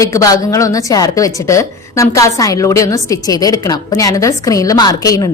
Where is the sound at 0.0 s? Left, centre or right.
Centre.